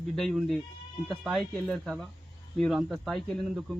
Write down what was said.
బిడ్డ అయి ఉండి ఇంత స్థాయికి వెళ్ళారు కదా, మీరు అంత స్థాయికి వెళ్ళినందుకు.